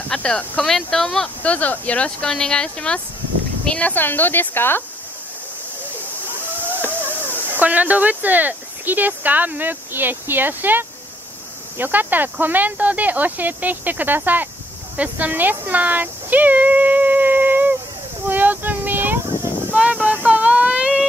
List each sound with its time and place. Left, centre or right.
0.1 s speech: centre
1.4 s speech: centre
6.2 s a sound: right
7.4 s speech: right
18.3 s female singing: right
19.7 s a sound: centre